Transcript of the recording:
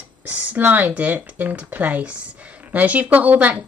Slide it into place. Now, as you've got all that